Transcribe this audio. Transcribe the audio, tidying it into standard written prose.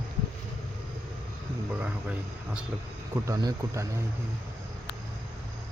बघा हो काही असलं कुटाने कुटाने आहे ते.